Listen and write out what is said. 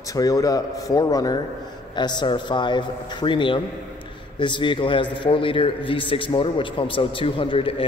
Toyota 4Runner SR5 Premium. This vehicle has the 4-liter V6 motor, which pumps out 200.